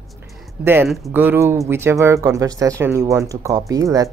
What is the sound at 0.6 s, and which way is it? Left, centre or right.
Speech, centre.